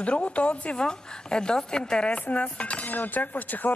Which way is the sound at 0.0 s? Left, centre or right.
Left.